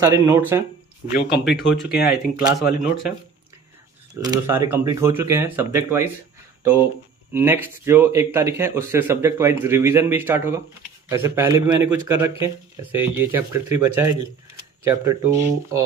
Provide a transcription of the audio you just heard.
सारे नोट्स हैं जो कंप्लीट हो चुके हैं, I think class वाले नोट्स हैं जो सारे कंप्लीट हो चुके हैं सब्जेक्ट वाइज। तो नेक्स्ट जो 1 तारीख है उससे subject wise revision भी स्टार्ट होगा। वैसे पहले भी मैंने कुछ कर रखे हैं, जैसे ये चैप्टर 3 बचा है, चैप्टर 2।